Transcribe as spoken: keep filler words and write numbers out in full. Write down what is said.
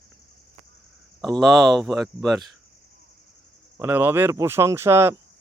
আল্লাহু আকবার। মানে রবের প্রশংসা।